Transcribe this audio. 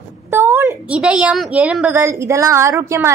தோல், இதயம், எலும்புகள் இதெல்லாம் ஆரோக்கியமாக.